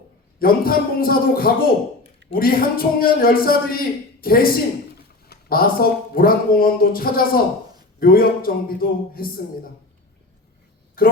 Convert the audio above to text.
연탄봉사도 가고 우리 한총련 열사들이 계신 마석 모란공원도 찾아서 묘역 정비도 했습니다.